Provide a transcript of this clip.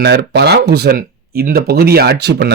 பராங்குசன் இந்த பகுதியை ஆட்சி பண்ண.